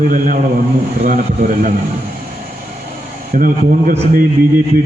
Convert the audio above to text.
എല്ലാം അവിടെ വന്നു, പ്രധാനപ്പെട്ടവരെല്ലാം തന്നെ. എന്നാൽ കോൺഗ്രസിന്റെയും BJP.